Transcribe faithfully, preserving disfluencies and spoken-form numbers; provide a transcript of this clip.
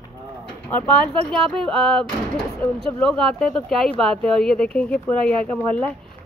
और पाँच वक्त यहाँ पे आ, जब लोग आते हैं तो क्या ही बात है। और ये देखें कि पूरा यहाँ का मोहल्ला है।